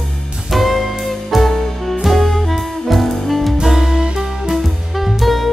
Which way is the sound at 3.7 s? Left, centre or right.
Centre.